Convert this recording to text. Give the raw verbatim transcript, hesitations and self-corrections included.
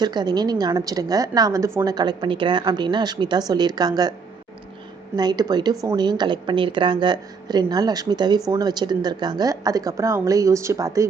வச்சிருக்காதீங்க, நீங்கள் அனுப்பிச்சிடுங்க, நான் வந்து ஃபோனை கலெக்ட் பண்ணிக்கிறேன் அப்படின்னு அஷ்மிதா சொல்லியிருக்காங்க. நைட்டு போயிட்டு ஃபோனையும் கலெக்ட் பண்ணியிருக்கிறாங்க. ரெண்டு நாள் அஷ்மிதாவே ஃபோனை வச்சுட்டு இருந்திருக்காங்க. அதுக்கப்புறம் அவங்களே யோசித்து பார்த்து.